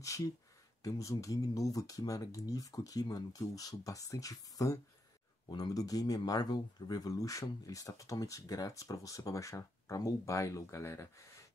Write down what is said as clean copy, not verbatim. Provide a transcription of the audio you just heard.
Temos um game novo aqui, magnífico aqui, mano, que eu sou bastante fã. O nome do game é Marvel Revolution. Ele está totalmente grátis para você para baixar para mobile, galera.